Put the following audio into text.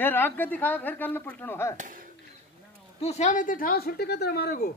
फिर आगे दिखाया, फिर गल पलटनो है। तू स्यामी ते ठा सुट्टी कतरे मारेगो।